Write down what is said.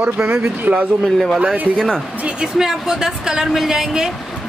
रुपए में with palazzo मिलने वाला है, ठीक है ना जी। इसमें आपको 10 कलर मिल जाएंगे।